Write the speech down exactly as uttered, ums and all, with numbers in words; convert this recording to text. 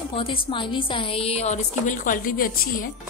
बहुत ही स्माइली सा है ये और इसकी बिल्ड क्वालिटी भी अच्छी है।